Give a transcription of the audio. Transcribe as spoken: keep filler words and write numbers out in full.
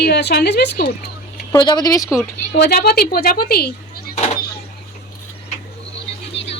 Sandesh biscuit, Prajapati biscuit. Prajapati, Prajapati.